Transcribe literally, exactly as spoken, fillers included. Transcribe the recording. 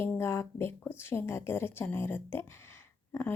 ಶೇಂಗಾ ಹಾಕಬೇಕು, ಶೇಂಗಾ ಹಾಕಿದರೆ ಚೆನ್ನಾಗಿರುತ್ತೆ.